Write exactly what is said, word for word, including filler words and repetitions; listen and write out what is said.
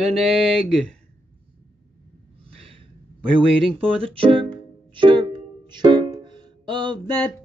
An egg. We're waiting for the chirp, chirp, chirp of that.